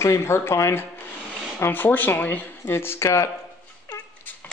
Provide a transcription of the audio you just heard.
Heart pine. Unfortunately, it's got